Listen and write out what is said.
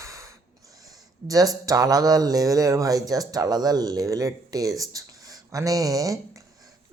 Just আলাদা লেভেলের ভাই, জাস্ট আলাদা লেভেলের টেস্ট মানে।